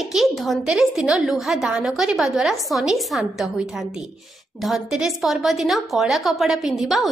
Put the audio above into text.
କି ଧନତେରସ ଦିନ ଲୁହା ଦାନ କରିବା ଦ୍ୱାରା ଶନି ଶାନ୍ତ ହୋଇଥାନ୍ତି। ଧନତେରସ ପର୍ବ ଦିନ କଳା କପଡ଼ା ପିନ୍ଧିବା।